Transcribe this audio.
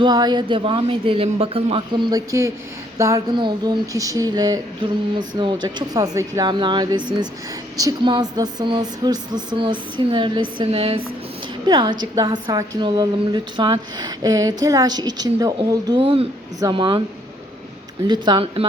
Duaya devam edelim. Bakalım aklımdaki dargın olduğum kişiyle durumumuz ne olacak? Çok fazla ikilemlerdesiniz. Çıkmazdasınız, hırslısınız, sinirlisiniz. Birazcık daha sakin olalım lütfen. Telaş içinde olduğun zaman lütfen hemen.